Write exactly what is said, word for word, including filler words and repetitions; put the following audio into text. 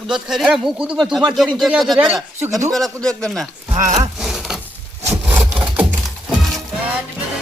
કૂદો જ ખરી. અરે હું કૂદું પણ તું માર ચડી ચડી આવતો રેડી. શું કીધું? પેલા કૂદો એકદમ ના. હા હા.